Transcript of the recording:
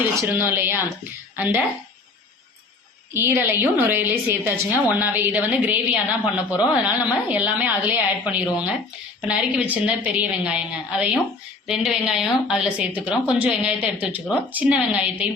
வச்சுருந்தோம் இல்லையா, அந்த ஈரலையும் நுரையீரலையும் சேர்த்தாச்சுங்க ஒன்றாவே. இதை வந்து கிரேவியாக தான் பண்ண போகிறோம். அதனால நம்ம எல்லாமே அதிலே ஆட் பண்ணிடுவோங்க. இப்போ நறுக்கி வச்சிருந்த பெரிய வெங்காயங்க, அதையும் 2 வெங்காயம் அதில் சேர்த்துக்கிறோம். கொஞ்சம் வெங்காயத்தை எடுத்து வச்சுக்கிறோம். சின்ன வெங்காயத்தையும்.